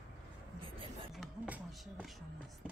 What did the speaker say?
Zahan karşı.